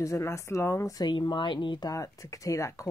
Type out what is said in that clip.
Doesn't last long, so you might need that to take that call.